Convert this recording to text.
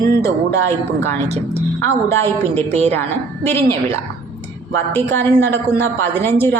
എന്ത് ഉടായിപ്പും കാണിക്കും. ആ ഉടായിപ്പിന്റെ പേരാണ് വിരിഞ്ഞവിള. വത്തിക്കാനിൽ നടക്കുന്ന 15.